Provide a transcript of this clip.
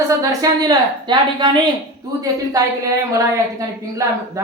जसं दर्शन दिलं त्या ठिकाणी तू देखील काय केलेलं आहे, मला या ठिकाणी पिंगला.